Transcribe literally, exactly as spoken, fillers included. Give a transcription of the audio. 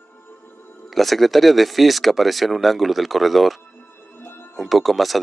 La secretaria de Fisk apareció en un ángulo del corredor. Un poco más adelante.